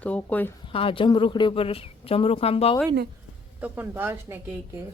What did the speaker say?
તો કોઈ આ જમરૂખડી ઉપર જમરૂખ આંબા હોય ને તો પણ ભાવેશને કહે કે.